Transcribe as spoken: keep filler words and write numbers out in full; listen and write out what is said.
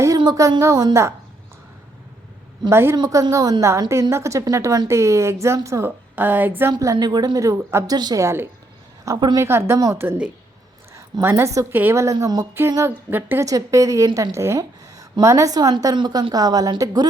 బహిర్ముఖంగా ఉందా? బహిర్ముఖంగా ఉందా అంటే ఇందాక చెప్పినటువంటి ఎగ్జామ్స్ ఎగ్జాంపుల్ అన్నీ కూడా మీరు అబ్జర్వ్ చేయాలి, అప్పుడు మీకు అర్థమవుతుంది. మనసు కేవలంగా ముఖ్యంగా గట్టిగా చెప్పేది ఏంటంటే మనసు అంతర్ముఖం కావాలంటే గురు.